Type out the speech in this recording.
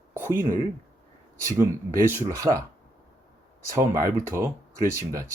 코인을 지금 매수를 하라. 4월 말부터 그랬습니다.